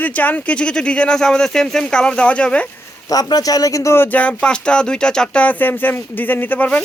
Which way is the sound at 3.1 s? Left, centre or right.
Left.